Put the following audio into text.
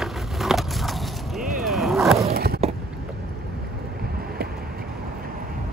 Yeah.